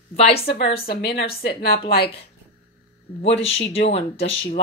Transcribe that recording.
Vice versa, men are sitting up like, what is she doing? Does she